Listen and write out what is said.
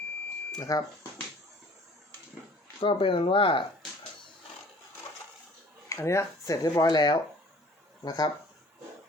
นะครับ ก็เป็นอันว่า อันนี้เสร็จเรียบร้อยแล้วนะครับ